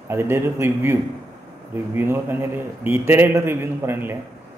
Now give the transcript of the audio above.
അതിന്റെ ഒരു റിവ്യൂ എന്ന് പറഞ്ഞു കഴിഞ്ഞാൽ ഡീറ്റെയിൽ ആയിട്ടുള്ള റിവ്യൂ ഒന്നും പറയണില്ല.